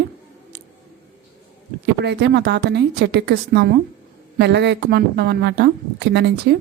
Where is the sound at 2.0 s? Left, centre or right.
Right.